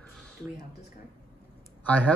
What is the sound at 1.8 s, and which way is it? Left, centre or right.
Speech, centre.